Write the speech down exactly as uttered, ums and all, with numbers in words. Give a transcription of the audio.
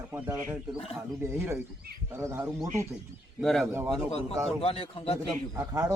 પાંચ દાડા થઈને પેલું ખાલું બેહી રહ્યું હતું, તરત હારું મોટું થઈ ગયું. બરાબર. દવાનો બધું ગુલકારો એક ખંગાત થઈ ગયું. આ ખાડો.